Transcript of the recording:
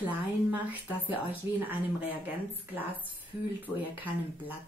Klein macht, dass ihr euch wie in einem Reagenzglas fühlt, wo ihr keinen Platz